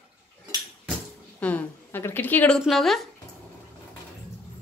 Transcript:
అక్కడ కిటికీ కడుగుతున్నావుగా.